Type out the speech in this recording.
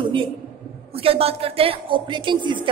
Unique. उसके बाद बात करते हैं ऑपरेटिंग सिस्टम।